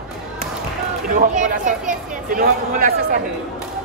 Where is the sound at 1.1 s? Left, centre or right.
Right.